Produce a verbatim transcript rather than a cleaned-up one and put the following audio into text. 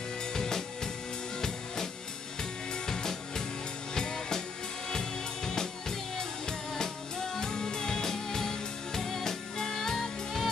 Live in the moment and not.